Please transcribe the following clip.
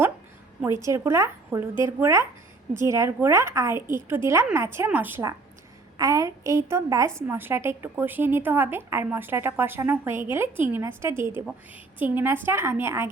মরিচের গুঁড়া, হলুদের গুঁড়া, জিরার গুঁড়া আর একটু দিলাম মাছের মশলা। আর এই তো ব্যাস, মশলাটা একটু কষিয়ে নিতে হবে। আর মশলাটা কষানো হয়ে গেলে চিংড়ি মাছটা দিয়ে দেবো। চিংড়ি মাছটা আমি আগে।